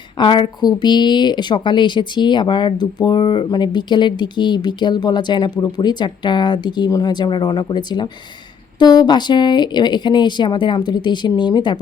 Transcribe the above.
আর খুবই সকালে এসেছি, আবার দুপুর মানে বিকেলের দিকেই, বিকেল বলা যায় না পুরোপুরি, 4টার দিকেই মনে হয় যে আমরা রওনা করেছিলাম। তো বাসায় এখানে এসে আমাদের আমতলীতে এসে নেমে তারপর।